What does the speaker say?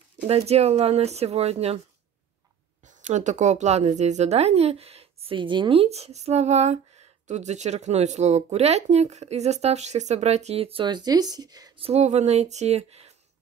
Доделала она сегодня. Вот такого плана здесь задание. Соединить слова. Тут зачеркнуть слово «курятник», из оставшихся собрать яйцо. Здесь слово найти.